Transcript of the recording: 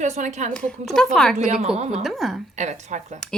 Süre sonra kendi kokumu çok Bu da farklı bir fazla duyamam ama. koku, değil mi? Evet, farklı.